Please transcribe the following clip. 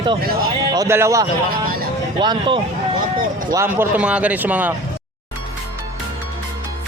Ito. O, dalawa. 1 2. 1 4 to mga ganito mga.